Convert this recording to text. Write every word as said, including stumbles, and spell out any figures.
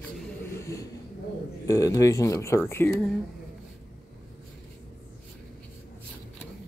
Uh, Division of Berserk here.